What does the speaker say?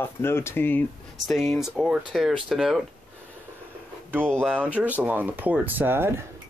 No stains or tears to note. Dual loungers along the port side.